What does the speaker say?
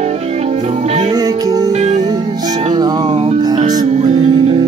The wicked shall all pass away.